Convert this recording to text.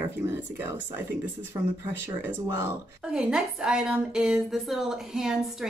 A few minutes ago, so I think this is from the pressure as well. Okay, next item is this little hand strainer.